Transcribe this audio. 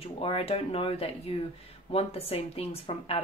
Or I don't know that you want the same things from out